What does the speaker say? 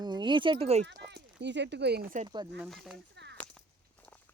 ఈ చెట్టు కొయ్యి, ఈ చెట్టు కొయ్యి, ఇంక సరిపోద్ది మనకు టైం.